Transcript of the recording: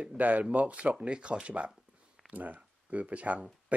ដែលមកស្រុកនេះខុសច្បាប់ណា គឺប្រឆាំង។